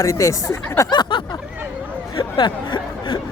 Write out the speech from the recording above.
Marites.